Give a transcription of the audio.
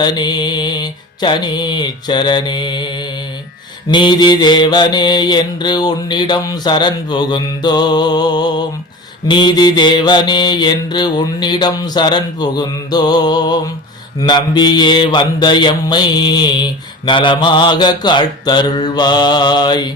சனீச்சரனே, நீதி தேவனே என்று உன்னிடம் சரண் புகுந்தோம். நீதி தேவனே என்று உன்னிடம் சரண் புகுந்தோம். நம்பியே வந்த எம்மை நலமாக காத்தருள்வாய்.